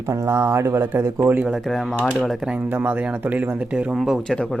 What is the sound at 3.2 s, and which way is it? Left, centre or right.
Speech, right.